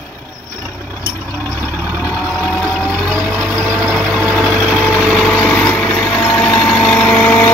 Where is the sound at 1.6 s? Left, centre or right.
Right.